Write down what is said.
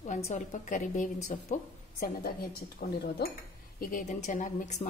ಒಂದು ಸ್ವಲ್ಪ ಕರಿಬೇವಿನ ಸೊಪ್ಪು ಸಣ್ಣದಾಗಿ ಹೆಚ್ಚಿಟ್ಕೊಂಡಿರೋದು. ಈಗ ಇದನ್ನು ಚೆನ್ನಾಗಿ ಮಿಕ್ಸ್.